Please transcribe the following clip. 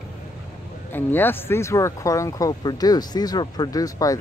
And yes, these were quote-unquote produced. These were produced by